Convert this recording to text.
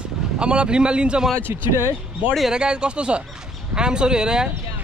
अब मलाई फिल्ममा लिन्छ मलाई छिटछिटै है। बडी हेर गाइस कस्तो छ, आर्म्सहरू हेर यार।